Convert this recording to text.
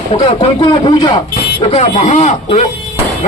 ఒక కుంకుమ పూజ, ఒక మహా.